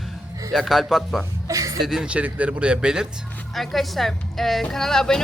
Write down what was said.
Ya kalp atma. İstediğin içerikleri buraya belirt. Arkadaşlar kanala abone